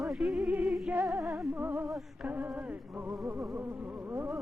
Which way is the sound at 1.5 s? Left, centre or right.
Right.